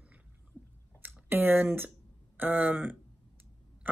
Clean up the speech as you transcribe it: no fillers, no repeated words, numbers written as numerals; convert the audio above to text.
And